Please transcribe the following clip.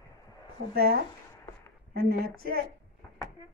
Pull back, and that's it.